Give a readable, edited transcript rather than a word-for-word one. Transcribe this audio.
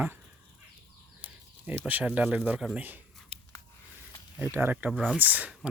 এই পাশে আর ডালের দরকার নেই। এটা আর একটা ব্রাঞ্চ।